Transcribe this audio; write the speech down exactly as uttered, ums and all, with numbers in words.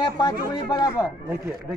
पांच उंगली बराबर। देखिए।